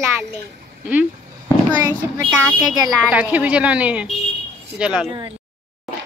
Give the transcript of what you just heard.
थोड़े से पटाखे जला। पटाखे भी जलाने हैं, जला लो।